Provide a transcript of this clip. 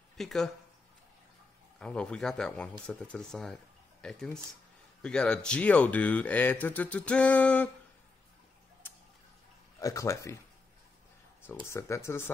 Pika. I don't know if we got that one. We'll set that to the side. Ekans. We got a Geodude and a Cleffa. So we'll set that to the side.